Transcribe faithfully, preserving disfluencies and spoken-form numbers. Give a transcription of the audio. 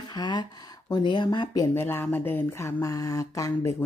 คะวันนี้อาม่าเปลี่ยนเวลามาเดินค่ะมากลางดึก